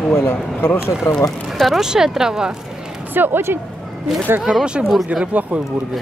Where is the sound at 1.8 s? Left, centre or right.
Centre.